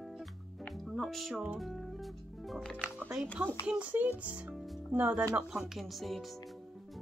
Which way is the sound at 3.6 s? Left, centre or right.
Centre.